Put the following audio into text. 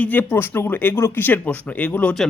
যে প্রশ্নগুলো, এগুলো কিসের প্রশ্ন? এগুলো হচ্ছে।